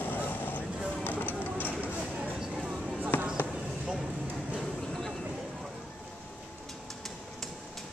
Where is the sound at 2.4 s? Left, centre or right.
Centre.